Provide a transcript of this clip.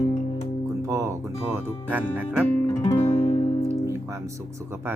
คุณพ่อคุณพ่อทุกท่านนะครับ มีความสุขสุขภาพ